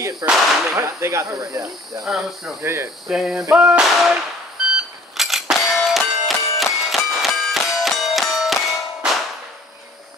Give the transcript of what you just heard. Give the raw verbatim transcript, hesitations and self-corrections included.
It first, and they got, they got the right. Yeah, yeah. All right, let's go. Yeah, yeah. Stand by.